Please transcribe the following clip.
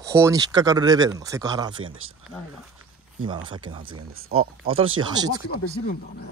法に引っかかるレベルのセクハラ発言でした。何が？今のさっきの発言です。あ、新しい橋作ってできるんだね。